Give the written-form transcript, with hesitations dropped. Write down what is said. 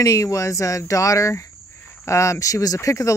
Trinity was a daughter. She was a pick of the